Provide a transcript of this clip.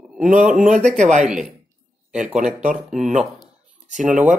No, no es de que baile el conector, no. Sino le voy a